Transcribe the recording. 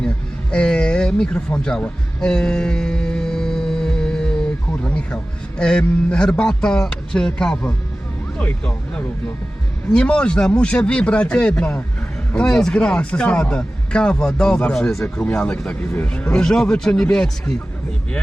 Mikrofon działa. Kurwa, Michał. Herbata czy kawa? To i to, na równo. Nie można, muszę wybrać jedna. To jest gra, zasada. Kawa, dobra. Zawsze jest jak rumianek taki, wiesz. Różowy czy niebieski?